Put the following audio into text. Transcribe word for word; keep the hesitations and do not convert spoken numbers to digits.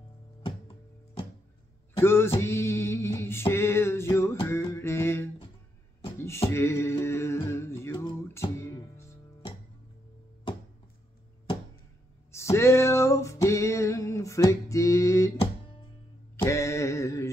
'Cause he shares your hurt and he shares your tears. Self-inflicted casualties.